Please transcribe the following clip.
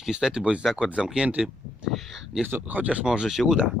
Niestety, bo jest zakład zamknięty. Nie chcą, chociaż może się uda.